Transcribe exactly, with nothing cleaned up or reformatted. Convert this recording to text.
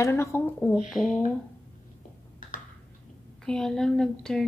Meron akong upo. Kaya lang nag-turn.